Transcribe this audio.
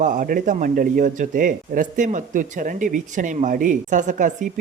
ಆಡಳಿತ ಮಂಡಳಿಯ ಜೊತೆ ರಸ್ತೆ ಮತ್ತು ಚರಂಡಿ ವೀಕ್ಷಣೆ ಮಾಡಿ ಶಾಸಕ ಸಿಪಿ.